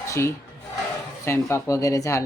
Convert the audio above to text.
स्वयंपाक वगैरे झाला.